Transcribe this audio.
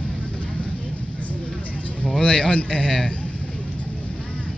โหไลออนแอร์